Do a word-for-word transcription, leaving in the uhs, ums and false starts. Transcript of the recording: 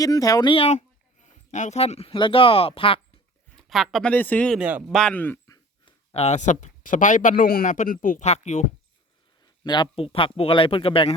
กินแถวนี้เอา นะท่านแล้วก็ผัก ผักก็ไม่ได้ซื้อเนี่ย บ้าน อ่าสะสะพ้ายปานงนะเพิ่นปลูกผักอยู่ นะครับปลูกผักปลูกอะไรเพิ่นก็แบ่ง